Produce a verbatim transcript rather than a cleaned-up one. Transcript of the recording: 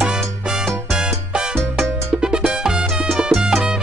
(no speech)